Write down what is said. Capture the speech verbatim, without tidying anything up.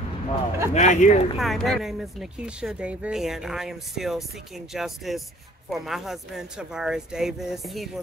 Uh, not here. Hi, my name is Nikisha Davis, and I am still seeking justice for my husband, Tavares Davis. He was